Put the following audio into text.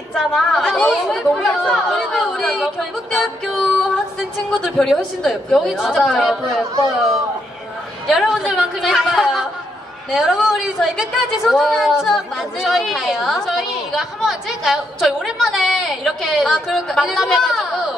있잖아. 아니, 너무 예뻐. 그리고 우리 경북대학교 학생 친구들 별이 훨씬 더 예뻐요. 여기 진짜 별이 예뻐요. 예뻐요. 여러분들만큼 예뻐요. 네, 여러분 우리 저희 끝까지 소중한 추억 만들고 가요. 저희 이거 한번 찍을까요? 저희 오랜만에 이렇게 아, 그럴까? 만남해가지고.